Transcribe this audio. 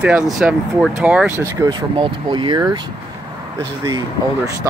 2007 Ford Taurus. This goes for multiple years. This is the older style.